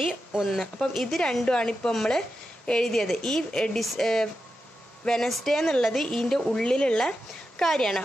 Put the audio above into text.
1. അപ്പം ഇത് രണ്ടുമാണ് ഇപ്പോൾ നമ്മൾ എഴുതിയത്. ഈ വെനസ്ഡേ എന്നുള്ളത് ഇതിന്റെ ഉള്ളിലുള്ള കാര്യമാണ്.